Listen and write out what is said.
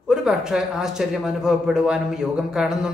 ഒരു പക്ഷേ ആശ്ചര്യം അനുഭവപ്പെടുവാനും യോഗം കാണുന്നുണ്ട്.